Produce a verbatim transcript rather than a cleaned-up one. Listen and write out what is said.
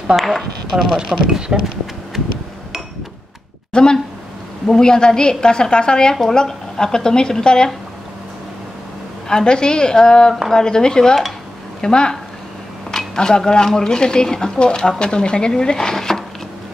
Paruh kalau nggak suka pedes kan. Teman, bumbu yang tadi kasar-kasar ya, aku ulek, aku tumis sebentar ya. Ada sih eh, nggak ditumis juga, cuma agak gelangur gitu sih. Aku aku tumis aja dulu deh.